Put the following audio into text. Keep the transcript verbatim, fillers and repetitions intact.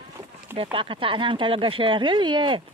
Di pa kataan talaga, Cheryl, ye.